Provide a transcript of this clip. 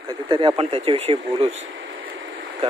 कधीतरी आपण त्याच्याविषयी बोलूच.